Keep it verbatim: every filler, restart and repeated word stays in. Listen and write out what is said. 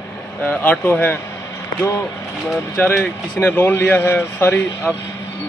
Auto हैं, जो बेचारे किसी ने लोन लिया है, सारी अब।